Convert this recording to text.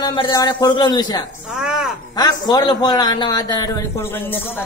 పెడతామనే కొడుకులను చూసిన కోడలు పోలడం అన్నం అద్దన్నటువంటి కొడుకులను.